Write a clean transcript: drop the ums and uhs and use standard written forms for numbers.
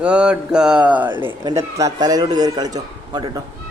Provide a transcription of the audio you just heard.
Good girl. എന്റെ തലയിലോട്ട് കയറി കളിച്ചോ അങ്ങോട്ടിട്ടോ.